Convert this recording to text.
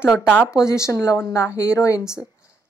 Top పొజిషన్లో ఉన్న heroines.